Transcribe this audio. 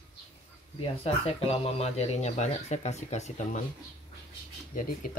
Biasa saya kalau mama jelinya banyak, saya kasih-kasih teman. Jadi kita